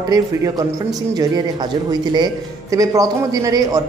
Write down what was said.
Video conferencing ଜରିଆରେ ହାଜର ହୋଇଥିଲେ। ତେବେ ପ୍ରଥମ ଦିନରେ।